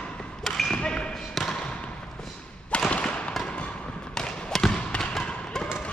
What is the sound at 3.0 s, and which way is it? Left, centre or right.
Fireworks, left.